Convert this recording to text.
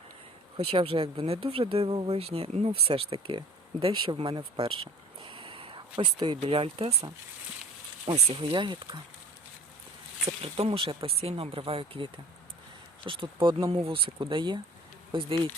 Хоча вже якби не дуже дивовижні, ну все ж таки, дещо в мене вперше. Ось стоїть біля Альтеса, ось його ягідка. Це при тому, що я постійно обриваю квіти. Що ж тут по одному вусику дає? Ось дивіться.